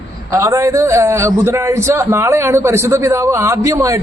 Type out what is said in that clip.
അതായത് ബുധനാഴ്ച നാളെയാണ് പരിശുദ്ധ പിതാവ് ആദ്യമായിട്ട്.